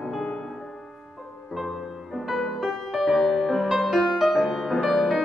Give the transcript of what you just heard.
(no speech)